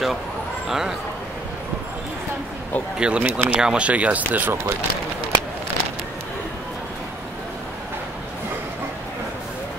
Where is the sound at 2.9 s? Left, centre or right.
Centre.